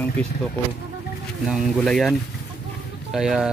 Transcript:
Pisto ko ng gulayan. Kaya.